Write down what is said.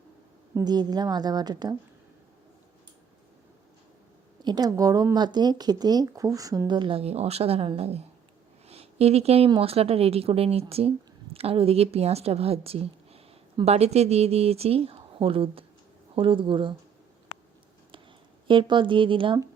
দিয়ে দিলাম আদা বাটাটা। এটা গরম ভাতে খেতে খুব সুন্দর লাগে, অসাধারণ লাগে। এদিকে আমি মশলাটা রেডি করে নিচ্ছি আর ওদিকে পেঁয়াজটা ভাজছি। বাড়িতে দিয়ে দিয়েছি হলুদ, হলুদ গুঁড়ো। এরপর দিয়ে দিলাম।